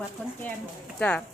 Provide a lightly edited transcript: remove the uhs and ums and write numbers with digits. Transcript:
หวัดขอนแก่น จ้ะ